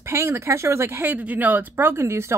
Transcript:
Paying, the cashier was like, hey, did you know it's broken? Do you still